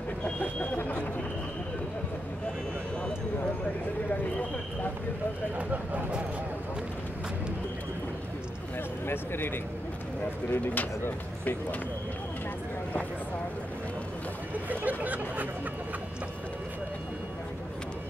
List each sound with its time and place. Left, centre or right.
0.2 s vehicle: left
5.6 s speech: right
9.0 s speech: left
10.5 s speech: left
14.7 s chatter: right